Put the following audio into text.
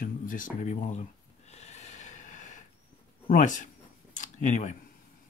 This may be one of them. Right, anyway.